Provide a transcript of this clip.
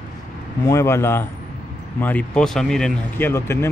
Mueva la mariposa, miren, aquí ya lo tenemos.